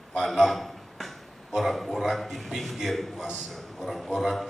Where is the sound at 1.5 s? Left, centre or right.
Centre.